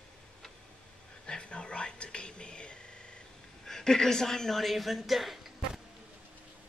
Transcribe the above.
They've no right to keep me here, because I'm not even dead.